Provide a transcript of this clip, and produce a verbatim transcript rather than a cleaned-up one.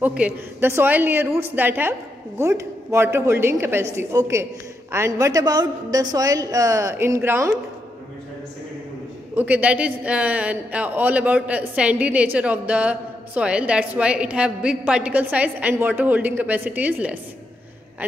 Okay, the soil near roots that have good water holding capacity. Okay, and what about the soil uh, in ground? Okay, that is uh, uh, all about uh, sandy nature of the soil. That's why it have big particle size and water holding capacity is less. And